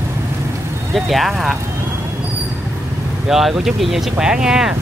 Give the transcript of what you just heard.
Vất vả hả? Rồi cô chúc dì nhiều sức khỏe nha.